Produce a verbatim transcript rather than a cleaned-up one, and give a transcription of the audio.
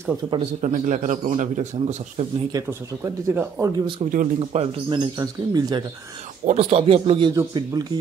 इसका पार्टिसिपेट करने के लिए अगर आप लोगों ने अभी तक चैनल को सब्सक्राइब नहीं किया तो सब्सक्राइब कर दीजिएगा और गिव का वीडियो का लिंक आपको एडवर्टाइजमेंट नहीं स्क्रीन मिल जाएगा। और दोस्तों अभी आप लोग ये जो पिटबुल की।